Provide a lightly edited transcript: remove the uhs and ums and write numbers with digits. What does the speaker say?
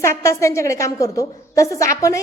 7 तास त्यांच्याकडे काम करतो, तसंच आपणही.